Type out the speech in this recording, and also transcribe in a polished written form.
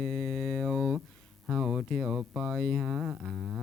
ยว เฮาเตียวไปหา